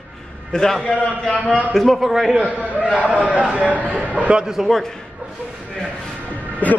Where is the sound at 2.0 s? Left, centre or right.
Centre.